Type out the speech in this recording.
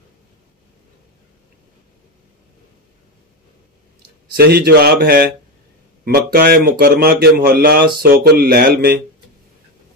सही जवाब है मक्का मुकर्रमा के मोहल्ला सोकुल लैल में।